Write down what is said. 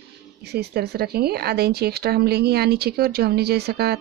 इसे इस तरह से रखेंगे। आधा इंची एक्स्ट्रा हम लेंगे यहाँ नीचे की ओर, जो हमने जैसा कहा।